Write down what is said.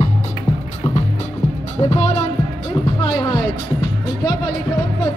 Wir fordern Impffreiheit und körperliche Unversehrtheit.